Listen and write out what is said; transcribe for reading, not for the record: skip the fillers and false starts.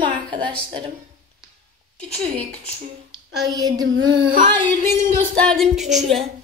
Arkadaşlarım. Küçüğü ye küçüğü. Ay yedim. Hayır, benim gösterdiğim küçüğe.